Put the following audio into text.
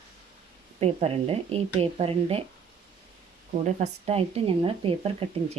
പേപ്പറുണ്ട്. ഈ പേപ്പറിന്റെ കൂടെ ഫസ്റ്റായിട്ട് ഞങ്ങൾ പേപ്പർ കട്ടിങ്.